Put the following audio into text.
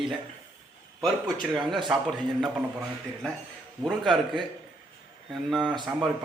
இல்லை, பருப்பு வச்சுருக்காங்க. சாப்பாடு செஞ்சு என்ன பண்ண போகிறாங்கன்னு தெரியல. முருங்காய் இருக்குது, என்ன சாம்பார்.